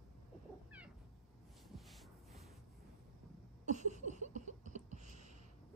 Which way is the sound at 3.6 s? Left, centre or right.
Right.